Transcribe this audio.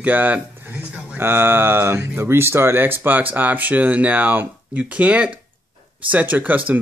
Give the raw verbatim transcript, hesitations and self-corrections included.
Got uh, the restart Xbox option. Now, you can't set your custom